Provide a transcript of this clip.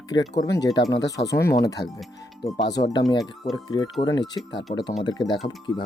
Create করবেন যেটা আপনাদের সবসময় মনে থাকবে। তো পাসওয়ার্ডটা আমি এক এক করে ক্রিয়েট করে নিচ্ছি, তারপরে তোমাদেরকে দেখাবো কীভাবে।